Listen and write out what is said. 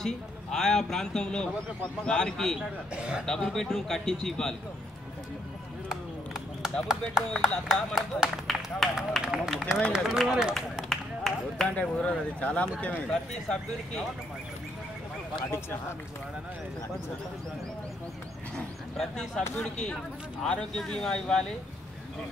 ఆయా ప్రాంతంలో వారికి డబుల్ బెడ్రూమ్ కట్టించి ఇవ్వాలి. డబుల్ బెడ్రూమ్ ఇల్లు అద్దా మనకు ముఖ్యమైనది, వద్దంటే కుదరదు, అది చాలా ముఖ్యమైనది. ప్రతి సభ్యుడికి ఆరోగ్య బీమా ఇవ్వాలి.